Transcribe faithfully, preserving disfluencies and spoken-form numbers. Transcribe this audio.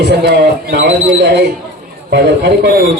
संघ नावाजलेले आहेत. बाजार खारीपाडा.